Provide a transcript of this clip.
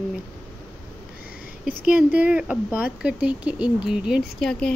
में। इसके अंदर अब बात करते हैं कि इंग्रेडिएंट्स क्या क्या।